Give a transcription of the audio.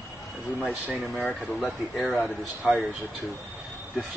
As we might say in America, to let the air out of his tires or to deflate.